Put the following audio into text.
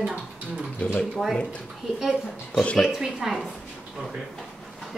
Now. The light, Boy, light. He ate Torchlight. Three times. Okay.